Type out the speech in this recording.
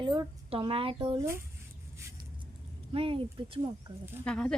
టొమాటోలు. ఇది పిచ్చి మొక్క కదా.